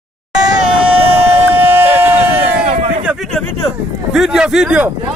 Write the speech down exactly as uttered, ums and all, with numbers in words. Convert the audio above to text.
Video, video, video. Video, video.